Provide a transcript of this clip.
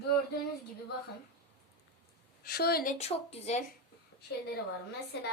Gördüğünüz gibi bakın. Şöyle çok güzel şeyleri var. Mesela.